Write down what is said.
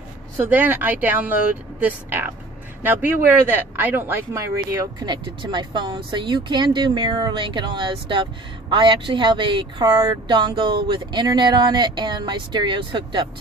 So then I download this app. Now be aware that I don't like my radio connected to my phone, so you can do MirrorLink and all that stuff. I actually have a car dongle with internet on it, and my stereo's hooked up to